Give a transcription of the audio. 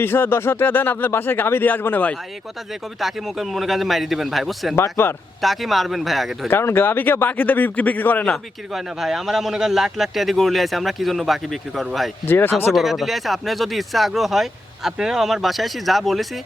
20,000 10,000 টাকা দেন, আপনার বাসায় গাভি দিয়ে আসবো না ভাই। ভাই এই কথা যে কবি তাকে মুখে মনে করেন যে মারি দিবেন ভাই, বুঝছেন? বাটপার। তাকে মারবেন ভাই আগে ধরে, কারণ গাভিকে বাকিতে বিক্রি করে না। কেউ বিক্রি করে না ভাই। আমরা মনে করেন লাখ লাখ টাকা দিয়ে গরু লিয়ে আসি, আমরা কি জন্য বাকি বিক্রি করবো ভাই? জি, এটা সবচেয়ে বড় কথা। দিলে আছে, আপনার যদি ইচ্ছা আগ্রহ হয় আপনারাও আমার বাসায় এসে যা বলেছি।